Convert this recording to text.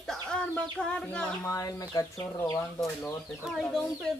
Arma carga. Mi mamá, él me cachó robando elotes. Ay, don Pedro.